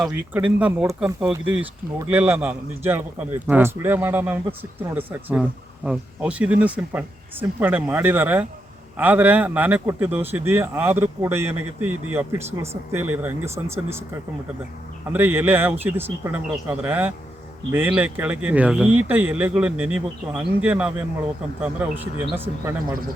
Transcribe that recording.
ನಾವು ಈ ಕಡೆಯಿಂದ ನೋಡ್ಕೊಂತ ಹೋಗಿದ್ದೀವಿ, ಇಷ್ಟು ನೋಡ್ಲಿಲ್ಲ ನಾನು. ನಿಜ ಹೇಳ್ಬೇಕಂದ್ರೆ ವಿಡಿಯೋ ಮಾಡೋಣ ಅನ್ಬೇಕು, ಸಿಕ್ತು ನೋಡಿ ಸಾಕ್ಷಿ. ಔಷಧಿನೂ ಸಿಂಪಡಣೆ ಮಾಡಿದ್ದಾರೆ. ಆದರೆ ನಾನೇ ಕೊಟ್ಟಿದ್ದ ಔಷಧಿ ಆದರೂ ಕೂಡ ಏನಾಗೈತಿ, ಇದು ಈ ಅಫಿಡ್ಸ್ಗಳು ಸತ್ತೇ ಇಲ್ಲ. ಇದ್ರ ಹಂಗೆ ಸಣ್ಣ ಸಣ್ಣ ಸಿಕ್ಕಾಕೊಂಡ್ಬಿಟ್ಟದೆ. ಅಂದರೆ ಎಲೆ ಔಷಧಿ ಸಿಂಪಡಣೆ ಮಾಡ್ಬೇಕಾದ್ರೆ ಮೇಲೆ ಕೆಳಗೆ ನೀಟಾಗಿ ಎಲೆಗಳು ನೆನಿಬೇಕು. ಹಂಗೆ ನಾವೇನು ಮಾಡ್ಬೇಕಂತ ಅಂದ್ರೆ ಔಷಧಿಯನ್ನು ಸಿಂಪಡಣೆ ಮಾಡ್ಬೇಕು.